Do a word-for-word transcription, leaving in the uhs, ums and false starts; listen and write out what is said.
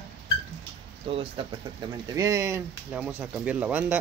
Todo está perfectamente bien. Le vamos a cambiar la banda.